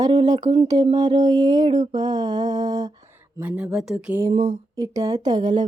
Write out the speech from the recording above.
పరులకుంటే మరో ఏడుపా, మన బతుకేమో ఇటా తగల.